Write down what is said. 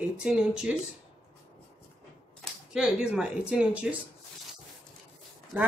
18 inches. Okay, this is my 18 inches. Now